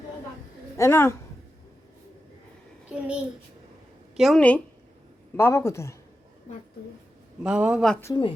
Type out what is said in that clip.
এ না, কেউ নেই। কেউ নেই। বাবা কোথায়? বাবা বাথরুমে।